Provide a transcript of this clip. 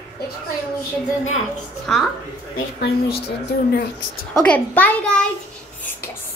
Which plane we should do next? Huh? Which plane we should do next? Okay, bye guys.